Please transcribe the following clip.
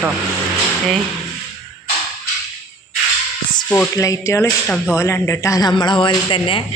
Spot ലൈറ്റുകൾ ഇഷ്ടം പോലെ ഉണ്ട് കേട്ടോ, നമ്മളെ പോലെ തന്നെ.